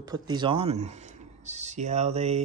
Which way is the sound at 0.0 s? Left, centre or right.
Centre.